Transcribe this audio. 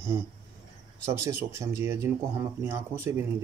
हैं। सबसे सूक्ष्म जीव है जिनको हम अपनी आंखों से भी नहीं।